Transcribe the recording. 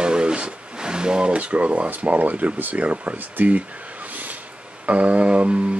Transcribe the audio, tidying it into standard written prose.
As models go, the last model I did was the Enterprise D.